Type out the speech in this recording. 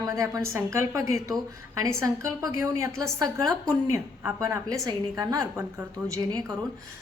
मध्ये आपण संकल्प घेतो आणि संकल्प घेऊन यातलं सगळं पुण्य आपण आपल्या सैनिकांना अर्पण करतो, जेणेकरून.